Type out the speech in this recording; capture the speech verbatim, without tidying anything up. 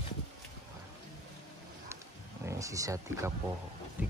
Ini sisa tiga pohon.